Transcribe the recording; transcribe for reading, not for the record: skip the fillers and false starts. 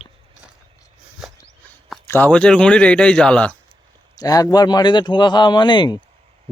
কাগজের ঘুড়ির এইটাই জ্বালা, একবার মাটিতে ঠোঁকা খাওয়া মানেই।